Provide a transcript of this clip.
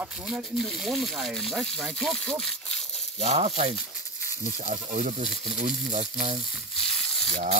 Nur nicht in die Ohren rein, weißt du, mein, guck, guck. Ja, fein. Nicht als Euter ein bisschen von unten, weißt du, mein. Ja.